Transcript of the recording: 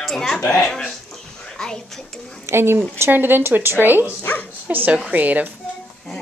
It up. I put them up. And you turned it into a tree? Yeah. You're so creative.